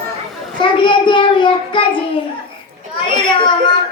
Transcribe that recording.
सगळे देव एकच आहे. सॉरी रे मामा.